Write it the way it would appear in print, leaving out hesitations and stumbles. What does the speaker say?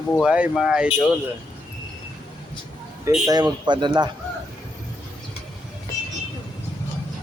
Buhay, mga idol. Di tayo magpadala.